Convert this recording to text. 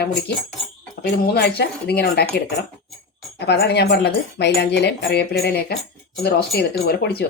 മുടിക്ക്. അപ്പോൾ ഇത് 3 ആഴ്ച ഇതിങ്ങനെ ഉണ്ടാക്കിയെടുക്കണം. അപ്പോൾ അതാണ് ഞാൻ പറഞ്ഞത്, മൈലാഞ്ചിയിലേയും കറിവേപ്പിലയുടെയിലേക്ക് ഒന്ന് റോസ്റ്റ് ചെയ്തിട്ട് ഇതുപോലെ പൊടിച്ച് വെക്കണം.